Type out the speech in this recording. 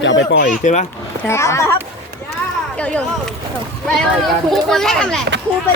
จะเอาไปปล่อยใช่ไหม ครับ โยโย่ ครูให้ทำอะไร ครูไป